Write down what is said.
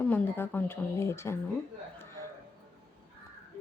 ముందుగా కొంచెం లేచాను.